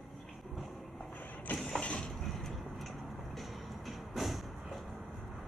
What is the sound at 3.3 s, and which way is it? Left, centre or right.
Music, centre.